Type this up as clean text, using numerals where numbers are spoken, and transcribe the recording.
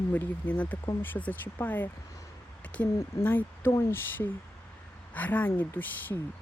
Рівні, на такому, що зачіпає такі найтонші грані душі.